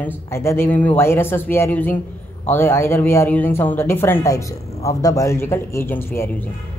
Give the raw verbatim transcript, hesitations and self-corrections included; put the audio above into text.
Either they may be viruses we are using, or either we are using some of the different types of the biological agents we are using.